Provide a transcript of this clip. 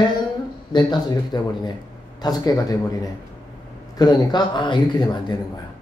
넷, 다섯 이렇게 돼버리네. 다섯 개가 돼버리네. 그러니까 아, 이렇게 되면 안 되는 거야.